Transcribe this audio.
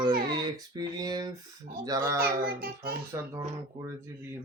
এই এক্সপিরিয়েন্স যারা সংসার ধর্ম করেছে, বিয়ে।